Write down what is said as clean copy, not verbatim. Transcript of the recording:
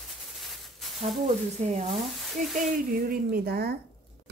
다 부어주세요. 1대1 비율입니다.